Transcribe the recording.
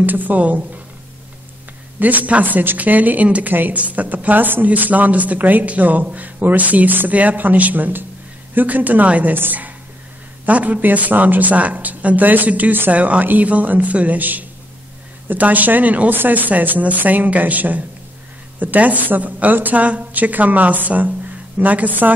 To fall. This passage clearly indicates that the person who slanders the great law will receive severe punishment. Who can deny this? That would be a slanderous act, and those who do so are evil and foolish. The Daishonin also says in the same Gosho, the deaths of Ota Chikamasa, Nagasaki.